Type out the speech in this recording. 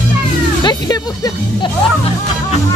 Mais c'est vous.